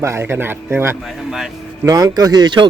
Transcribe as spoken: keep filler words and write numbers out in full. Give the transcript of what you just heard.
บายขนาดใช่ไหม สบายสบาย น้องก็คือโชค